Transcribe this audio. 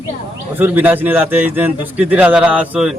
অসুর বিনাশিনী যাতে এই যে দুষ্কৃতীরা যারা আছেন।